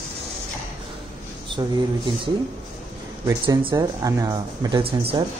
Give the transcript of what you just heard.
So here we can see wet sensor and metal sensor.